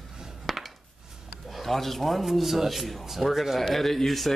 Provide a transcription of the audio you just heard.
Dodges one, loses a shield. We're gonna edit you saying.